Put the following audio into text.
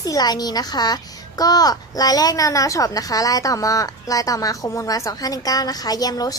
สี่ลายนี้นะคะ ก็ลายแรกนาวนาช็อปนะคะ ลายต่อมาโคมูลวัน2519นะคะแยมโล